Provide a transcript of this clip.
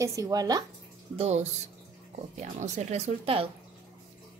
Es igual a 2. Copiamos el resultado.